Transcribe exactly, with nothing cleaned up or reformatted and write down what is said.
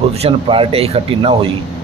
Opposition पार्टियां इकट्ठी न हुई।